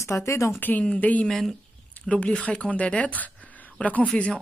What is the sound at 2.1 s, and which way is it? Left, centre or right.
Speech, left.